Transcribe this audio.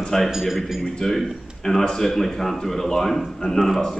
Undertaking everything we do, and I certainly can't do it alone, and none of us.